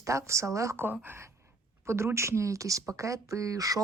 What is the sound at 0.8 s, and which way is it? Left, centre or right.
Speech, right.